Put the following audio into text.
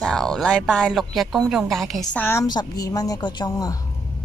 就禮拜六日公眾假期32蚊一個鐘啊！